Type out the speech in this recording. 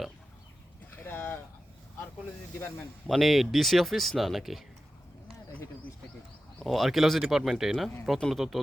এটা archaeology department. মানে DC office না নাকি? ও, আর্কিওলজি ডিপার্টমেন্টে না? প্রত্নতত্ত্ব।